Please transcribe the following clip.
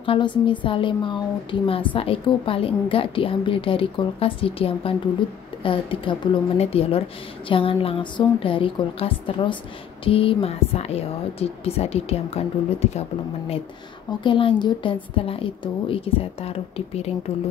Kalau semisalnya mau dimasak itu paling enggak diambil dari kulkas, didiamkan dulu 30 menit ya lur. Jangan langsung dari kulkas terus dimasak ya, bisa didiamkan dulu 30 menit. Oke, lanjut. Dan setelah itu iki saya taruh di piring dulu.